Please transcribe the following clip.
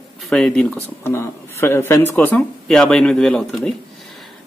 దీనికోసం మన ఫెన్స్ కోసం 58,000 అవుతుంది.